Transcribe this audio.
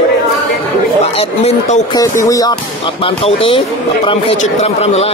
បាទ admin ទៅ KTV អត់បានទៅទេ 5K.55 ដុល្លារ។